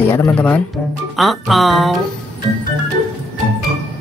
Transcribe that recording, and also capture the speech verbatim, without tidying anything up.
Ya teman-teman. Uh-oh.